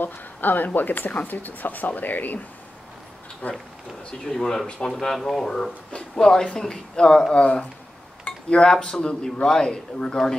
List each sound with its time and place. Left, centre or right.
0.0 s speech: left
3.4 s speech: left
4.3 s speech: centre
4.6 s speech: centre
4.9 s speech: centre